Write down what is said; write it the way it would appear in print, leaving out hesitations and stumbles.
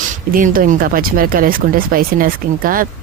దీంతో ఇంకా పచ్చిమిరపకాయలు వేసుకుంటే స్పైసీనెస్కి ఇంకా.